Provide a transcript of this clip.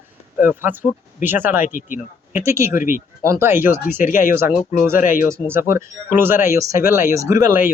Passport visa ছাড়া আইতি তিন। হেতে কি করবি? অন্ত আইয়স, দুই চারিগে আইয়স, আঙ্গো ক্লোজারে আইয়স, মুসাফর ক্লোজারে আইয়স, সাইবার আইয়স, ঘুরবার আইয়স।